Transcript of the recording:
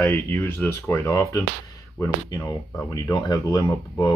I use this quite often when you know, when you don't have the limb up above.